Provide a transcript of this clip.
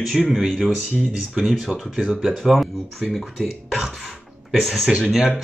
YouTube, mais il est aussi disponible sur toutes les autres plateformes. Vous pouvez m'écouter partout. Et ça, c'est génial.